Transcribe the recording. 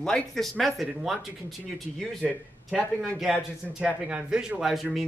Like this method and want to continue to use it, tapping on gadgets and tapping on Visualizer means